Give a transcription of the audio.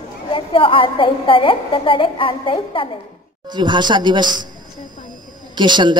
Yes, your answer is correct. The correct answer is Tamil. मातृभाषा दिवस के संदर्भ।